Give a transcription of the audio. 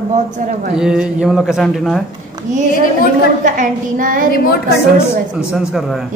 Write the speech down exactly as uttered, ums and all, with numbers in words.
बहुत सारा वायर। ये ये मतलब कैसा एंटीना है? ये, ये रिमोट रिमोट का एंटीना है, remote control sense कर रहा है।